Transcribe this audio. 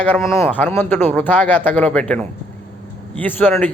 నగరమును హనుమంతుడు వృథాగా తగలబెట్టెను. ఈశ్వరుని.